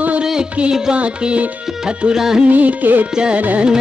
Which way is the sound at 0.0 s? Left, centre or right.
Right.